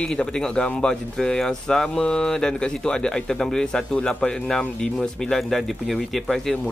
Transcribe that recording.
Kita dapat tengok gambar jentera yang sama dan dekat situ ada item number 18659 dan dia punya retail price dia.